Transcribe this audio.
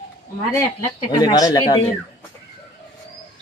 আমারে 1 লাখ টাকা হলে পারে লেখা মাসকে দেন। দেন।